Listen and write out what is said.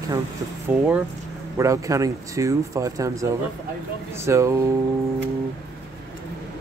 Count to 4 without counting 2 5 times over. So.